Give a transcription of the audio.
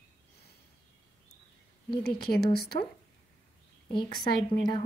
ये देखिए दोस्तों, एक साइड मेरा।